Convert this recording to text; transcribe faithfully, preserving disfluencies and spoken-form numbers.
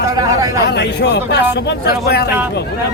আড়াইশো, পাঁচশো পঞ্চাশ, আড়াইশো।